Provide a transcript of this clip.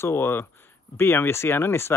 Så BMW-scenen i Sverige.